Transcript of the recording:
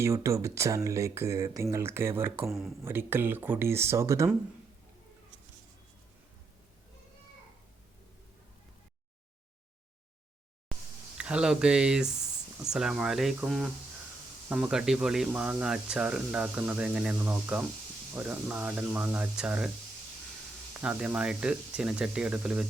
YouTube ചാനലിലേക്ക് നിങ്ങൾക്കേവർക്കും ഒരിക്കൽ കൂടി സ്വാഗതം. ഹലോ ഗെയ്സ്, അസ്സലാമു അലൈക്കും. നമുക്ക് അടിപൊളി മാങ്ങ അച്ചാർ ഉണ്ടാക്കുന്നത് എങ്ങനെയെന്ന് നോക്കാം. ഒരു നാടൻ മാങ്ങ അച്ചാർ. ആദ്യമായിട്ട് ചീനച്ചട്ടി അടുപ്പിൽ വെച്ച്.